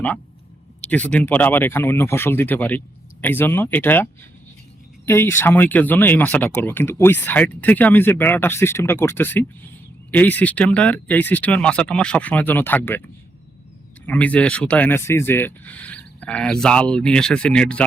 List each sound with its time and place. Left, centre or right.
0.8 s speech: centre
14.1 s speech: centre